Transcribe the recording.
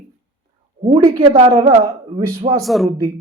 ಹೂಡಿಕೆದಾರರ ವಿಶ್ವಾಸ ವೃದ್ಧಿ.